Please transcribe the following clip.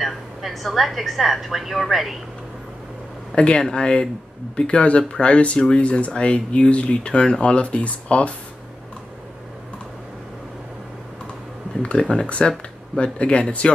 And select accept when you're ready. Again, because of privacy reasons, I usually turn all of these off and click on accept. But again, it's your